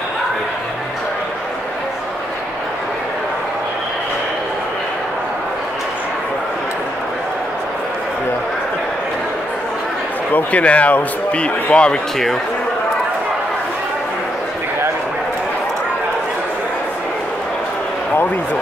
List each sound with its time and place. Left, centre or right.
10.3 s speech: left